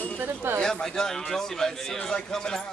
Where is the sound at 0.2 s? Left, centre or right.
Right.